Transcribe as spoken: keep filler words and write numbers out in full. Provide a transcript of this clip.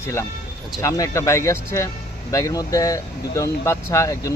ছিলাম। আচ্ছা। সামনে একটা বাইক আসছে, বাইকের মধ্যে দুজন বাচ্চা, একজন।